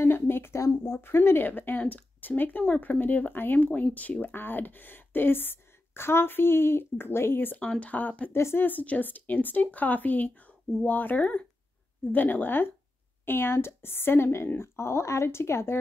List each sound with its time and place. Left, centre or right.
0.0 s a sound: left
0.8 s a woman's voice: left
1.8 s speech: left
2.2 s speech: left
4.3 s a woman's voice: left
7.8 s speech: left
8.3 s speech: left
8.6 s a woman's voice: left